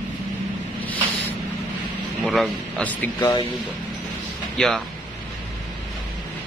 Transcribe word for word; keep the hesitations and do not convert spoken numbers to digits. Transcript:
Murag astig kayo ba? Yeah.